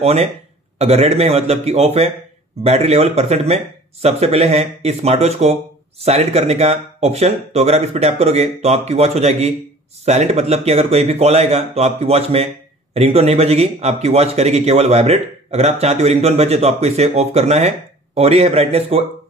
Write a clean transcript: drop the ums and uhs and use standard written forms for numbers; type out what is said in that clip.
On है, अगर red में है मतलब कि ऑफ है। Battery level percent में सबसे पहले है इस स्मार्ट वॉच को साइलेंट करने का ऑप्शन। तो अगर आप इस पर टैप करोगे तो आपकी वॉच हो जाएगी साइलेंट, मतलब कि अगर कोई भी कॉल आएगा तो आपकी वॉच में रिंगटोन नहीं बजेगी, आपकी वॉच करेगी केवल वाइब्रेट। अगर आप चाहते हो रिंगटोन बजे तो आपको इसे ऑफ करना है। और ये है ब्राइटनेस को।